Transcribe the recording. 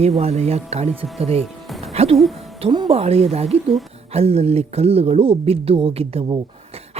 ದೇವಾಲಯ ಕಾಣಿಸುತ್ತದೆ. ಅದು ತುಂಬ ಹಳೆಯದಾಗಿದ್ದು ಅಲ್ಲಲ್ಲಿ ಕಲ್ಲುಗಳು ಬಿದ್ದು ಹೋಗಿದ್ದವು.